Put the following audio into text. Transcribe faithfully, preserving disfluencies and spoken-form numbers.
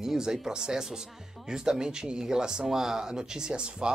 News, aí, processos justamente em relação a notícias falsas.